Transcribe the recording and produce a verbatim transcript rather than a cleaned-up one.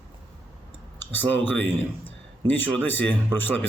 Слава Україні! Ніч в Одесі пройшла під